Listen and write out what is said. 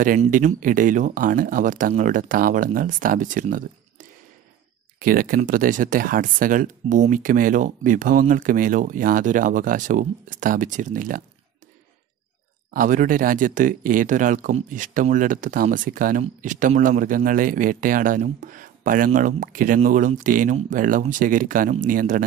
രണ്ടിനും ഇടയിലോ ആണ് അവർ തങ്ങളുടെ താവളങ്ങൾ സ്ഥാപിച്ചിരുന്നത്. കിഴക്കൻ പ്രദേശത്തെ ഹഡ്സകൾ ഭൂമിക്ക് മേലോ വിഭവങ്ങൾക്ക് മേലോ യാതൊരു അവകാശവും സ്ഥാപിച്ചിരുന്നില്ല. അവരുടെ രാജ്യത്ത് ഏതൊരാൾക്കും ഇഷ്ടമുള്ളിടത്ത് താമസിക്കാനും ഇഷ്ടമുള്ള മൃഗങ്ങളെ വേട്ടയാടാനും പഴങ്ങളും കിഴങ്ങുകളും തേനും വെള്ളവും ശേഖരിക്കാനും നിയന്ത്രണം.